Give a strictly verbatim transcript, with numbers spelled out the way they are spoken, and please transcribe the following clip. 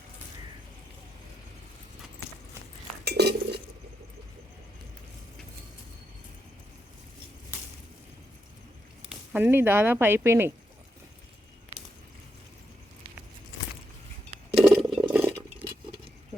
అన్నీ దాదాపు అయిపోయినాయి.